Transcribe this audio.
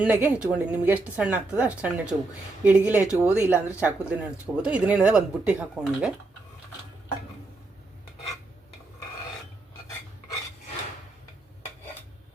ಸಣ್ಣಗೆ ಹೆಚ್ಕೊಂಡು, ನಿಮ್ಗೆ ಎಷ್ಟು ಸಣ್ಣ ಆಗ್ತದೆ ಅಷ್ಟು ಸಣ್ಣ ಹೆಚ್ಕೋ. ಇಳಿಗಿಲೆ ಹೆಚ್ಕೋಬೋದು, ಇಲ್ಲಾಂದ್ರೆ ಚಾಕುದ್ಲೇನೆ ಹೆಚ್ಕೋಬೋದು. ಇದನ್ನೇನದ ಒಂದು ಬುಟ್ಟಿಗೆ ಹಾಕೊಂಡು.